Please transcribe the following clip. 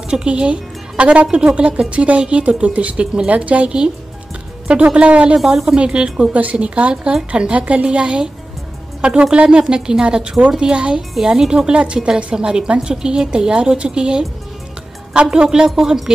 चुकी है। अगर आपकी ढोकला कच्ची रहेगी तो टूथस्टिक में लग जाएगी। तो ढोकला वाले बाउल को हमने कुकर से निकाल कर ठंडा कर लिया है और ढोकला ने अपना किनारा छोड़ दिया है, यानी ढोकला अच्छी तरह से हमारी बन चुकी है, तैयार हो चुकी है। अब ढोकला को हम